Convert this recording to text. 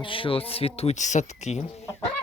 Що цвітуть садки.